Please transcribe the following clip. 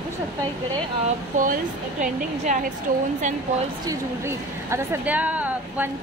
बघू शकता इकडे पर्ल्स ट्रेंडिंग जे आहेत, स्टोन्स अँड पर्ल्सची ज्वेलरी आता सध्या वन.